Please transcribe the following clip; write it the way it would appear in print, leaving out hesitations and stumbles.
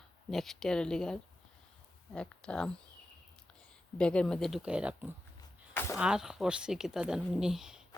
Next ইয়ারের লিগার একটা ব্যাগের মধ্যে ঢুকাই রাখবো। আর করছি কিতা জানুনি?